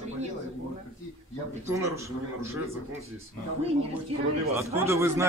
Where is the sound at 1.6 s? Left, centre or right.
Centre.